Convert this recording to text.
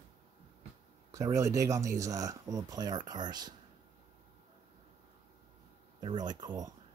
Because I really dig on these little Playart cars. They're really cool.